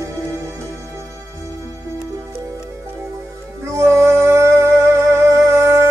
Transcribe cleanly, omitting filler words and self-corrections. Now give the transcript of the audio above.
Loin.